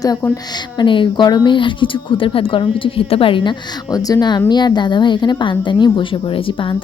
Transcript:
তো এখন মানে গরমে আর কিছু খুদের ভাত গরম কিছু খেতে পারি না, ওর জন্য আমি আর দাদাভাই এখানে পান্তা নিয়ে বসে পড়েছি। পান্তা।